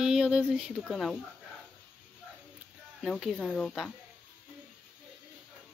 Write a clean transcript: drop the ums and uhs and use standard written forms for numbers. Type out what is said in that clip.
E eu desisti do canal. Não quis mais voltar.